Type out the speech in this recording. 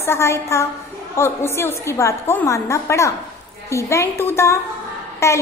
असहाय था और उसे उसकी बात को मानना पड़ा। He went to the